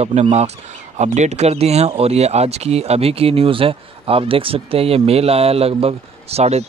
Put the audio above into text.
अपने marks update कर दिए हैं। और ये आज की अभी की न्यूज़ है, आप देख सकते हैं ये मेल आया लगभग साढ़े।